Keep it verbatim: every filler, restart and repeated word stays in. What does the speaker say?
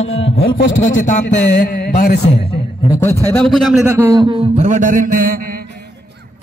Goal post को चेतान ते बाहर से नोडे कोई फायदा बको नाम लेदा को बरवाडा ने।